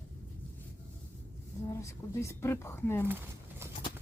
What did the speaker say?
Зараз кудись припхнемо.